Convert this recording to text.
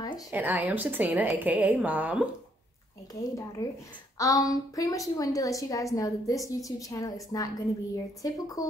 And I am Shatina, aka Mom. Aka daughter. Pretty much we wanted to let you guys know that this YouTube channel is not going to be your typical